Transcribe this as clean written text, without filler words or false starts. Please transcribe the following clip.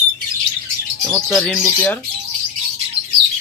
চমৎকার rainbow pair.